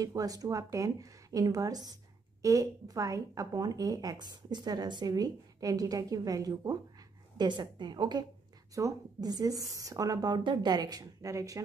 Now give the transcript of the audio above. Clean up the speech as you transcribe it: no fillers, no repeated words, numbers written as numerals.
Equals to आप tan inverse a y upon a x, इस तरह से भी टेन थीटा की वैल्यू को दे सकते हैं। Okay, so this is all about the direction.